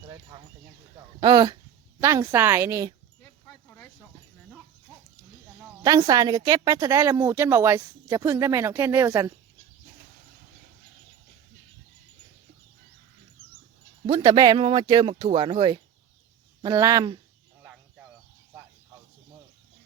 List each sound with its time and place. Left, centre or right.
1.2 s a woman's voice: centre
5.8 s a woman's voice: centre
14.1 s a woman's voice: centre